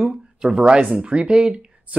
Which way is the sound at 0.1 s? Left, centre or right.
Centre.